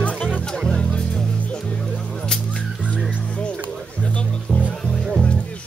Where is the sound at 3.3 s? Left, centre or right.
Left.